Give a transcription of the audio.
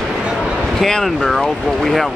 Cannon barrels, what we have.